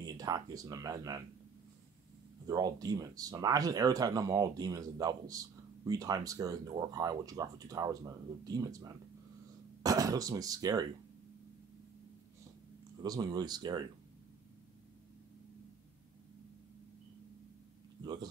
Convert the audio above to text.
And Tactius and the men, man. They're all demons. Imagine Aratak and them all demons and devils. 3 times scarier than the Orc High, what you got for Two Towers, man. They're demons, man. It looks something scary. It looks something really scary. Look at